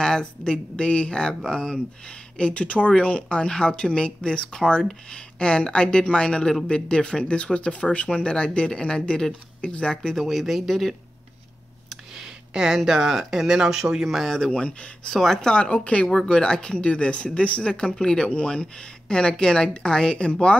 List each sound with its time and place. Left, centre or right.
0.0 s speech: centre
10.2 s speech: centre
11.9 s speech: centre
14.0 s speech: centre
14.6 s speech: left
15.0 s speech: centre
15.4 s speech: left
16.1 s speech: centre
16.7 s speech: left